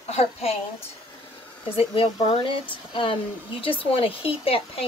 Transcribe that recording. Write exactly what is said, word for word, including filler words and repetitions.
our paint, 'cause it will burn it. Um, you just wanna heat that paint.